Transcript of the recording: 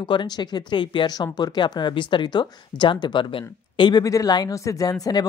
করেন সেক্ষেত্রে এই পেয়ার সম্পর্কে আপনারা বিস্তারিত জানতে পারবেন। এই বেবিদের লাইন হচ্ছে জ্যানসেন এবং